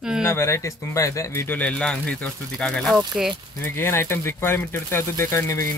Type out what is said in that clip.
ಇನ್ನ ವೆರೈಟೀಸ್ ತುಂಬಾ ಇದೆ. ವಿಡಿಯೋಲಿ ಎಲ್ಲ ಅಂಗಡಿ ತೋರಿಸೋದಕ್ಕಾಗಲ್ಲ. ನಿಮಗೆ ಏನ್ ಐಟಮ್ ರಿಕ್ವೈರ್ಮೆಂಟ್ ಇರುತ್ತೆ ಅದು ಬೇಕಾದ್ರೆ ನಿಮಗೆ.